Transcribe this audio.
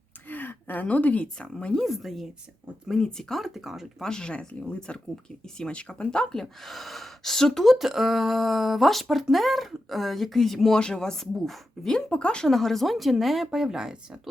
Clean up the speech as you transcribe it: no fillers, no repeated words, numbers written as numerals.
Ну, дивіться, мені здається, от мені ці карти кажуть, паж жезлів, лицар кубків і сімочка пентаклів, що тут ваш партнер, який може у вас був, він поки що на горизонті не появляється. Тут.